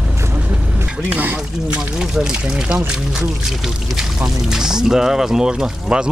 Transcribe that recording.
Блин, а мозги не могу залить, они там же внизу где-то, вот где-то панели. Да, возможно.